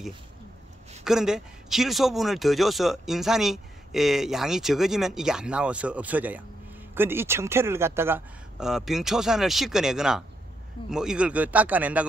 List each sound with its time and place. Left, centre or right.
1.0 s a man's voice: centre